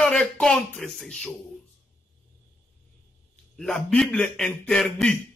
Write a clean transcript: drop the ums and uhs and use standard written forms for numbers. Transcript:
Est contre ces choses. La Bible interdit.